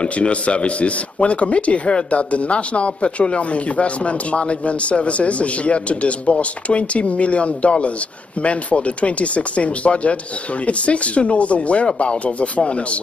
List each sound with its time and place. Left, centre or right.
0.0 s speech: left